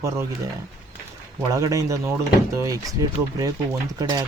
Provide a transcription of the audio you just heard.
ಹೋಗಿದೆ. ಒಳಗಡೆಯಿಂದ ನೋಡಿದ್ರಂತೂ ಎಕ್ಸ್ಲೇಟ್ರು, ಬ್ರೇಕು ಒಂದು ಕಡೆ.